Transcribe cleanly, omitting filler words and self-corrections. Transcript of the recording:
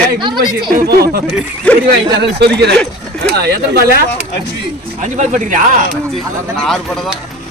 முடிஞ்சு போச்சு, போ, போ. எப்படி வாங்கிட்டாருன்னு சொல்லிக்கிறேன். எத்தனை பால்? 5 பால் போட்டுக்கிறியா? 6 படம் தான்.